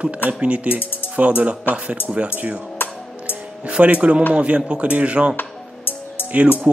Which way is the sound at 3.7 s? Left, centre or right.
Right.